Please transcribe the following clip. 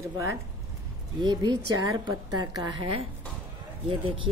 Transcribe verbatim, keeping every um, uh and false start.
बाद ये भी चार पत्ता का है, ये देखिए।